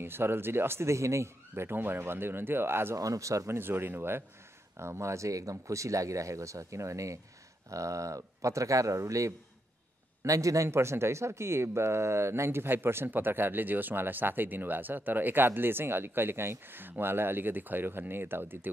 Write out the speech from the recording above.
सरलजीले अस्तिदेखि नै भेटौँ भनेर भन्दै हुनुहुन्थ्यो। आज अनुप सर पनि जोडिनु भयो। मलाई चाहिँ एकदम खुसी लागिरहेको छ, किनभने पत्रकारहरूले 99% है सर कि 95% पत्रकारले जे होस् उहाँलाई साथै दिनुभएको छ, तर एकाधले चाहिँ अलिक कहिलेकाहीँ उहाँलाई अलिकति खैरो खन्ने यताउति त्यो।